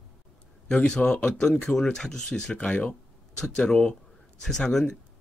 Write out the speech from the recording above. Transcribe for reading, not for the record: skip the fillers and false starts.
여기서 어떤 교훈을 찾을 수 있을까요? 첫째로 세상은